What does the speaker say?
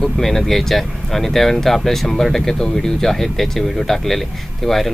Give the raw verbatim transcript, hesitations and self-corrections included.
खूप मेहनत घ्यायची आहे आणि त्यानंतर आपल्याला शंभर टक्के तो व्हिडिओ जो आहे, त्याचे व्हिडिओ टाकलेले ते व्हायरल.